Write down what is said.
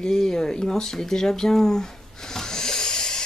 Il est immense, il est déjà bien.